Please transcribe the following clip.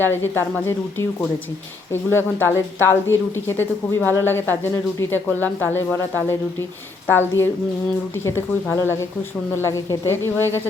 আর এই যে তার মাঝে রুটিও করেছি। এগুলো এখন তাল দিয়ে রুটি খেতে তো খুবই ভালো লাগে, তার জন্য রুটিটা করলাম। তালের বড়া, তালের রুটি, তাল দিয়ে রুটি খেতে খুবই ভালো লাগে, খুব সুন্দর লাগে খেতে। রেডি হয়ে গেছে।